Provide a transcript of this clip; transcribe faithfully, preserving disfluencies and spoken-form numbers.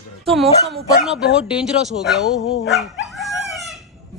तो मौसम ऊपर ना बहुत डेंजरस हो गया। ओ हो हो।